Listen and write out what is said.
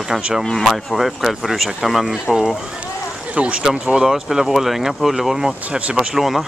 Kanske om Maj får FKL får ursäkta, men på torsdag om 2 dagar spelar Vålerenga på Ullevål mot FC Barcelona.